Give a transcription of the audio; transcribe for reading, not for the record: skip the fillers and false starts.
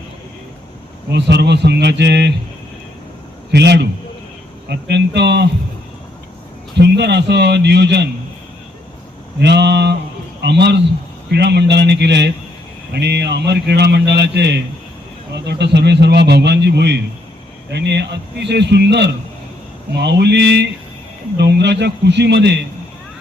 व सर्व संघाचे खेळाडू, अत्यंत सुंदर असं नियोजन या अमर क्रीडा मंडळाने केले आहेत आणि अमर क्रीडा मंडळाचे मला तर वाटतं सर्वे सर्वा भगवानजी भोईर यांनी अतिशय सुंदर माऊली डोंगराच्या कुशीमध्ये.